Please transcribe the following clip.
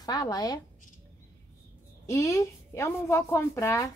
Fala, é? E eu não vou comprar.